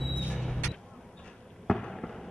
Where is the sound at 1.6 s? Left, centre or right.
Centre.